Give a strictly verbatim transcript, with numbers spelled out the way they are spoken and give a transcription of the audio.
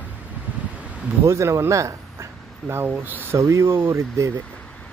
ಭೋಜನವನ್ನು ನಾವು ಸವಿಯುವವರಿದ್ದೇವೆ.